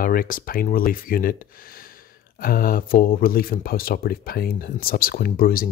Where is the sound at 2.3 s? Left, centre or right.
Left.